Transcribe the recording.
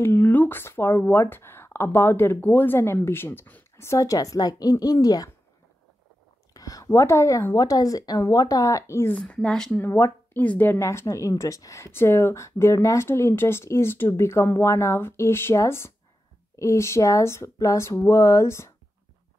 Looks forward about their goals and ambitions, such as like in India, what is their national interest? So their national interest is to become one of Asia's plus world's.